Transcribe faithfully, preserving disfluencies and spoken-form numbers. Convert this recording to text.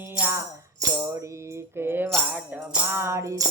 ઘડી કે વાટ માડી.